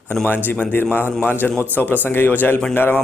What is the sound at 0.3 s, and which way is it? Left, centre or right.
A man's voice, left.